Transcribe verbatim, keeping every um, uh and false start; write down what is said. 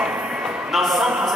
Nós somos.